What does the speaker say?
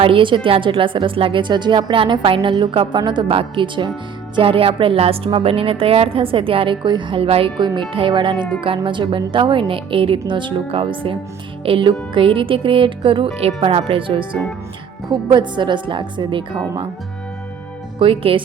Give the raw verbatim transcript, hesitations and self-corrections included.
પાડીએ છીએ ત્યાં જેટલા સરસ લાગે છે. હજી આપણે આને ફાઇનલ લુક આપવાનો તો બાકી છે. જ્યારે આપણે લાસ્ટમાં બનીને તૈયાર થશે ત્યારે કોઈ હલવાઈ, કોઈ મીઠાઈવાળાની દુકાનમાં જે બનતા હોય ને એ રીતનો જ લુક આવશે. એ લુક કઈ રીતે ક્રિએટ કરવું એ પણ આપણે જોઈશું. ખૂબ જ સરસ લાગશે દેખાવમાં. કોઈ કહેશે.